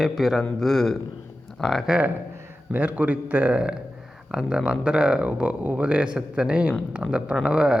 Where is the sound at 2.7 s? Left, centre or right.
Right.